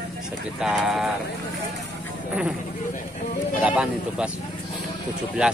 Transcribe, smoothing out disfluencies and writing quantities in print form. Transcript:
Sekitar berapa nih Bos? 17.